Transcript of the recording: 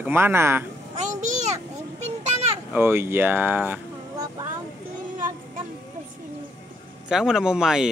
Kemana? Main biak, main tanah. Oh iya. Bapak kita sini. Kamu udah mau main?